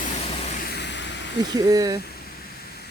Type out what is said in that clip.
Ich